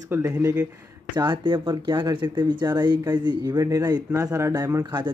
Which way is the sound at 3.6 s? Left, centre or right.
Right.